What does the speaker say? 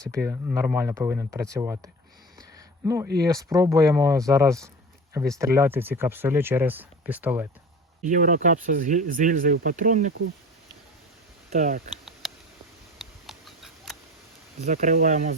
Нормально повинен працювати. Ну і спробуємо зараз відстріляти ці капсулі через пістолет. Єврокапсул з гільзою в патроннику. Так. Закриваємо.